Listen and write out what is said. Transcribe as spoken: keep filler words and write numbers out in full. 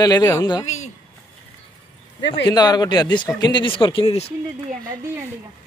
లేదు ఉందా? కింద వరగొట్టి అది తీసుకో, కింద తీసుకోరు, కింద తీసుకో. కింద తీయండి, అది తీయండి ఇక.